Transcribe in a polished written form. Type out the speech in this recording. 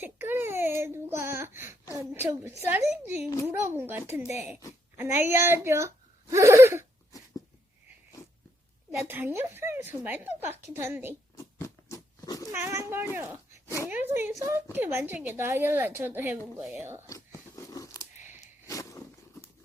댓글에 누가 저 몇 살인지 물어본 것 같은데 안 알려줘. 나 단영상에서 말도 같기도 한데. 말랑거려. 단영상에서 이렇게 만지기도 하길래 저도 해본 거예요.